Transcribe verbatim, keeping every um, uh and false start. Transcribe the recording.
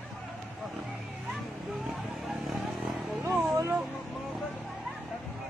Hello, hello.